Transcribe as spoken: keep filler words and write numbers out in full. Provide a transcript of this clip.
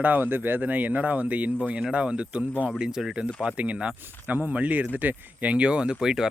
என்னடா வந்து வேதனை, என்னடா வந்து இன்பம், என்னடா வந்து துன்பம் அப்படின்னு சொல்லிட்டு வந்து பார்த்தீங்கன்னா நம்ம மல்லி இருந்துட்டு எங்கேயோ வந்து போயிட்டு வர.